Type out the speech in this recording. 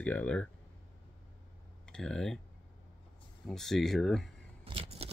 Together. Okay. We'll see here.